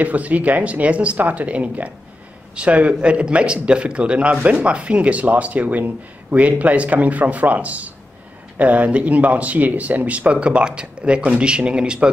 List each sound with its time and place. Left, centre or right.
0.0 s speech: right